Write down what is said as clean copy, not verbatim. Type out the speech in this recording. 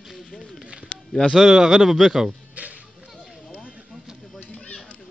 یا سر هغه نه به بیکاو.